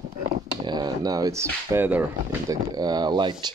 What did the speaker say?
Yeah, now it's better in the light.